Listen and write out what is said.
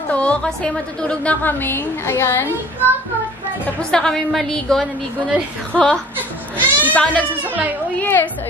To kasi matutulog na kami. Ayan. Tapos na kami maligo. Naligo na rin ako. Di pa ako nagsusuklay. Oh yes!